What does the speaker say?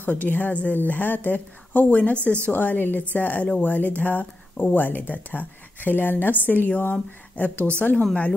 جهاز الهاتف هو نفس السؤال اللي تساءله والدها ووالدتها. خلال نفس اليوم بتوصلهم معلومة.